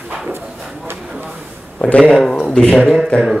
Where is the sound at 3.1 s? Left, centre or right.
Centre.